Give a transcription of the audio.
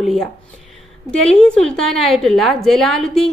Delhi സുൽത്താനായിട്ടുള്ള Jalaluddin.